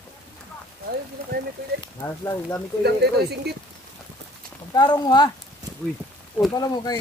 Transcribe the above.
Ayos sila kaya may pwede. Ayos lang, lami ko. Ilang dito singgit. Pagtarong mo ha. Uy. Uy, pala mo kay.